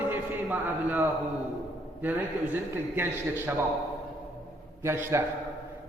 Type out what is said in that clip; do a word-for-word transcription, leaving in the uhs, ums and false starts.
Fîmâ eblâhu. Genellikle özellikle gençler, şebap. Gençler.